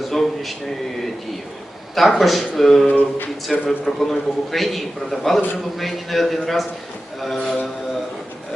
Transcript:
Зовнішньою дією. Також, і це ми пропонуємо в Україні, і продавали вже в Україні не один раз.